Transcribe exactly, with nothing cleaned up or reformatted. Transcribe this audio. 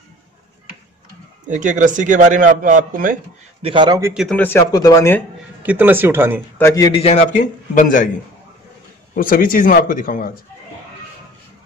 एक एक रस्सी के बारे में आप, आपको मैं दिखा रहा हूँ कि कितनी रस्सी आपको दबानी है, कितनी रस्सी उठानी है, ताकि ये डिजाइन आपकी बन जाएगी। वो सभी चीज़ मैं आपको दिखाऊंगा आज।